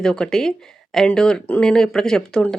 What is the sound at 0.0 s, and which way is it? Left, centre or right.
Speech, centre.